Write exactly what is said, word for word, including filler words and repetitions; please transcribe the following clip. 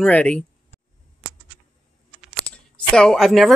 Ready. So I've never